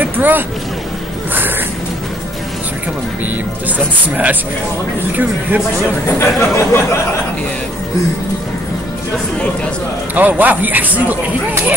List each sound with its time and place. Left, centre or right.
0.0 s boat: right
3.6 s a man's voice: right
6.0 s speech: left
10.1 s a man's voice: right